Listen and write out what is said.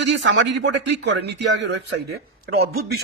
যদি সামারি রিপোর্টে ক্লিক করেন নীতি আয়োগের ওয়েবসাইটে, একটা অদ্ভুত বিষয়।